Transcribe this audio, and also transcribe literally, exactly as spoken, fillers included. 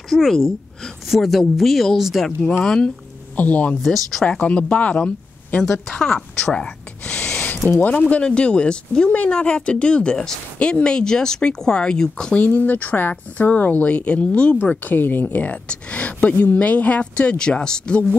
Screw for the wheels that run along this track on the bottom and the top track. And what I'm gonna do is, you may not have to do this. It may just require you cleaning the track thoroughly and lubricating it, but you may have to adjust the